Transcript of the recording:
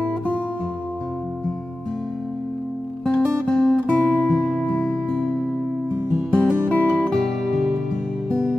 (no speech)